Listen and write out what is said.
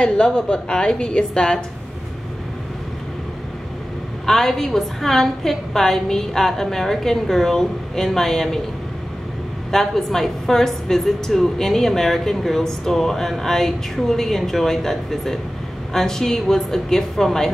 I love about Ivy is that Ivy was handpicked by me at American Girl in Miami. That was my first visit to any American Girl store, and I truly enjoyed that visit. And she was a gift from my